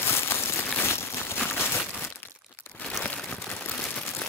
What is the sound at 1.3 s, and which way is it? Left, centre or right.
Crumpling, left.